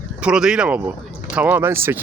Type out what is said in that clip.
Pro değil ama bu. Tamamen 8.